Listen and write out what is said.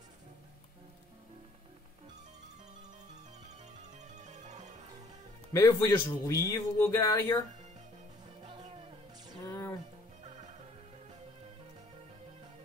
Maybe if we just leave, we'll get out of here.